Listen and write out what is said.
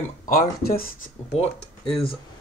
Artists, what is